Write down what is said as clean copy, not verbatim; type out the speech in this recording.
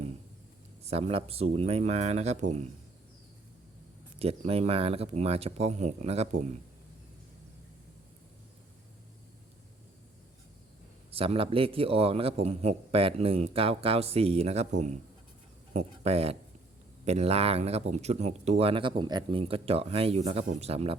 สำหรับ0ไม่มานะครับผม7ไม่มานะครับผมมาเฉพาะ6นะครับผม สำหรับเลขที่ออกนะครับผม681994นะครับผม68เป็นล่างนะครับผมชุด6ตัวนะครับผมแอดมินก็เจาะให้อยู่นะครับผมสำหรับ